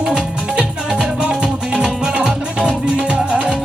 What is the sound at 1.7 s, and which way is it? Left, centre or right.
Music, centre.